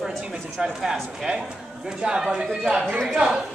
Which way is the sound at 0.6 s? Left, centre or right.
Centre.